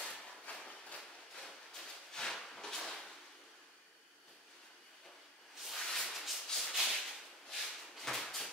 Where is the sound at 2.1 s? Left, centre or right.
Centre.